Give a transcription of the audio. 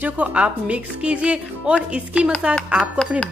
को आप मिक्स कीजिए और इसकी मसाज आपको अपने।